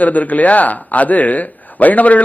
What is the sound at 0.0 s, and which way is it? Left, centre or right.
A man's voice, left.